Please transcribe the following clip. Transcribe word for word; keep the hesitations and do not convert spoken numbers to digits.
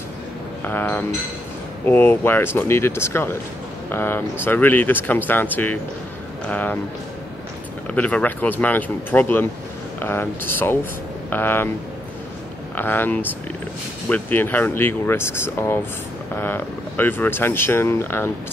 Um, or where it's not needed, discarded. Um, so really this comes down to um, a bit of a records management problem um, to solve, um, and with the inherent legal risks of uh, over-retention and